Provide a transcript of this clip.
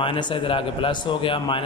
Minus है, इधर आगे प्लस हो गया, माइनस।